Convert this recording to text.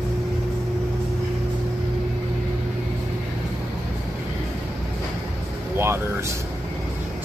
Waters.